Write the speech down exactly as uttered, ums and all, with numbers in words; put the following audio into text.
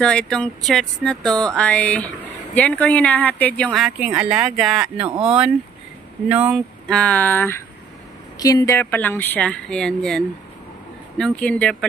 So, itong church na to ay diyan ko hinahatid yung aking alaga noon nung uh, kinder pa lang siya. Ayan, dyan. Nung kinder pa.